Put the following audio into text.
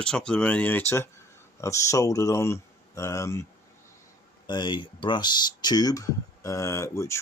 The top of the radiator, I've soldered on a brass tube which